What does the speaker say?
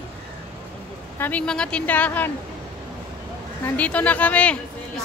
Kaming mga tindahan. Nandito na kami.